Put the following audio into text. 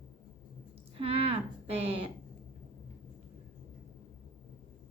58